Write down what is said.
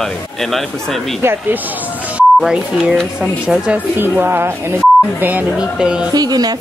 And 90% me. Got this right here, some JoJo Siwa and a vanity thing. He getting that.